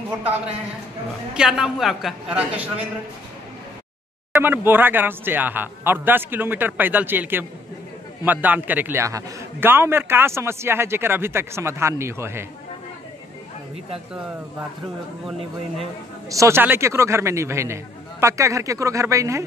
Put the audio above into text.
Vote डाल रहे हैं। क्या नाम हुआ आपका? राकेश रविंद्र। मन बोरागढ़ से आहा और 10 किलोमीटर पैदल चल के मतदान करे के लिए आहा। गांव में का समस्या है जेकर अभी तक समाधान नहीं हो है? अभी तक तो बाथरूम को नहीं बन है, शौचालय केकरो घर में नहीं बहन है, पक्का घर केकरो घर बहन है?